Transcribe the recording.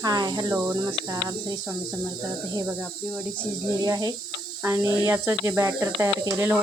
हाय, hello, नमस्कार, श्री स्वामी समर्थ. तर हे बघा, आपली वडी शिजलेली आहे आणि याचं जे बॅटर तयार केलेलं होतं.